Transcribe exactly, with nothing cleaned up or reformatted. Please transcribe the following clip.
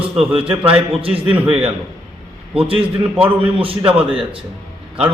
হয়েছে প্রায় পঁচিশ দিন হয়ে গেল। পঁচিশ দিন পর উনি মুর্শিদাবাদে যাচ্ছেন। কারণ।